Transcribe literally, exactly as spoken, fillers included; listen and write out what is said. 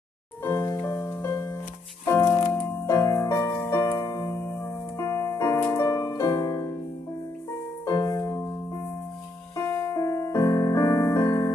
(no speech)